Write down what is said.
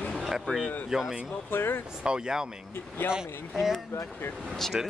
Emperor Yao Ming. Basketball player. Oh, Yao Ming. Yao Ming. He moved back here. Did